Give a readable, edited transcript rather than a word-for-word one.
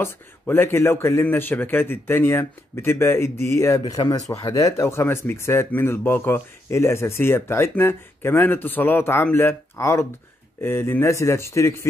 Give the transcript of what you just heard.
مصر، ولكن لو كلمنا الشبكات التانية بتبقى الدقيقة ب5 وحدات أو 5 ميكسات من الباقة الأساسية بتاعتنا. كمان اتصالات عاملة عرض للناس اللي هتشترك في.